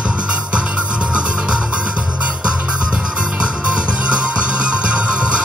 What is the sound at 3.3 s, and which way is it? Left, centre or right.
Music, right.